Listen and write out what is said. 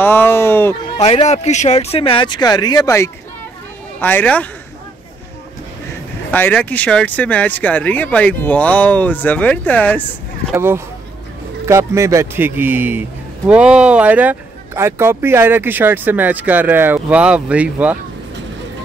आओ आयरा, आपकी शर्ट से मैच कर रही है बाइक। आयरा, आयरा की शर्ट से मैच कर रही है बाइक। वाओ जबरदस्त। वो कप में बैठेगी। वो आयरा कॉपी आयरा की शर्ट से मैच कर रहा है। वाह भाई वाह।